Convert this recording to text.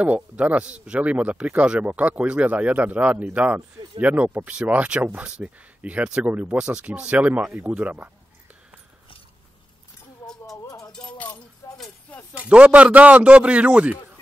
Evo, danas želimo da prikažemo kako izgleda jedan radni dan jednog popisivača u Bosni i Hercegovini, u bosanskim selima i gudurama. Dobar dan, dobri ljudi!